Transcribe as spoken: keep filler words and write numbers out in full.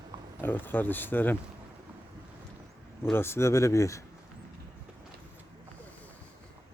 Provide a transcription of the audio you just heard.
Evet kardeşlerim. Burası da böyle bir yer.